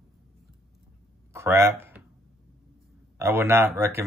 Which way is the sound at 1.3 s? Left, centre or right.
Centre.